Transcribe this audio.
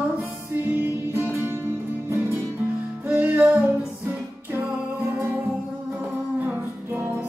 Ainsi, et elle se cache dans.